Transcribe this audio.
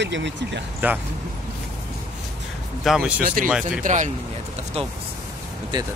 Мы тебя. Да. Там еще Смотри, снимает центральный этот автобус. Вот этот.